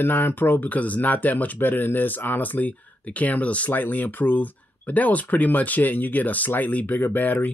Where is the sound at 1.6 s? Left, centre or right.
Left.